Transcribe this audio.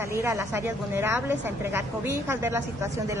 Salir a las áreas vulnerables a entregar cobijas, ver la situación de